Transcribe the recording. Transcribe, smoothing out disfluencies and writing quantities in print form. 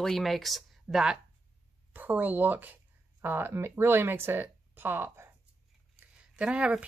Really makes that pearl look, really makes it pop. Then I have a